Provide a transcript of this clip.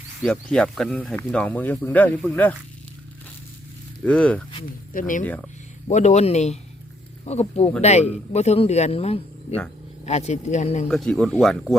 เปรียบเทียบกันให้พี่น้องเบิ่ง อย่าพึ่งเด้อ อย่าพึ่งเด้อ เออ ตัวนี้ เดี๋ยว บ่โดนนี่ มันก็ปลูกได้ บ่ถึงเดือนมั้ง น่ะ อาจสิเดือนหนึ่ง ก็สิอ้วนๆ กว่